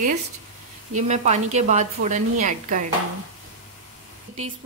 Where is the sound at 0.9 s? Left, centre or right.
Centre.